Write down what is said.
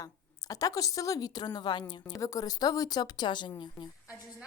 А також силові тренування, використовуються обтяження. Адже.